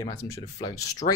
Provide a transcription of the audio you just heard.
Atom should have flown straight.